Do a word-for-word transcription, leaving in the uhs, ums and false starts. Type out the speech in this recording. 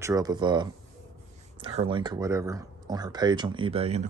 Up of uh, her link or whatever on her page on eBay in the